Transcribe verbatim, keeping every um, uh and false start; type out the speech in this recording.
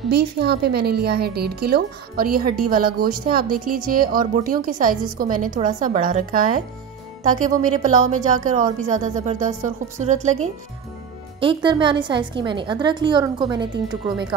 Beef यहाँ पे मैंने लिया है डेढ़ किलो और ये हड्डी वाला गोश्त है, आप देख लीजिए। और बोटियों के साइज़ को मैंने थोड़ा सा बड़ा रखा है ताकि वो मेरे पुलाव में जाकर और भी ज़्यादा ज़बरदस्त और ख़ूबसूरत लगे। एक दरमियाने साइज़ की मैंने अदरक ली और उनको मैंने तीन टुकड़ों में।